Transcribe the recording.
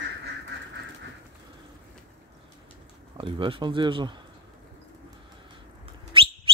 Ale i Weszłam zjeżdża.